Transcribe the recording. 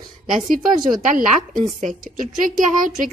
लैसीफर जो होता है लैक इंसेक्ट। तो ट्रिक क्या है? ट्रिक।